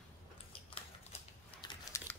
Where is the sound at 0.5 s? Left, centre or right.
Left.